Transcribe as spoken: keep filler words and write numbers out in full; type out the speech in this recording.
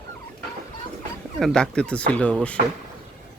ডাকতে তো ছিল অবশ্য।